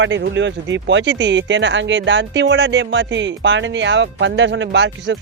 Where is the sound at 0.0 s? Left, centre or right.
Right.